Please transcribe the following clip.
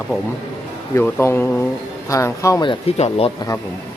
ผม อยู่ตรงทางเข้ามาจากที่จอดรถนะครับผม